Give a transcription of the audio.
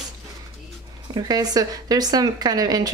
Okay, so there's some kind of